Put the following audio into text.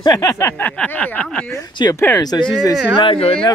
She said, hey, I'm here. She a parent, so she said she's not going to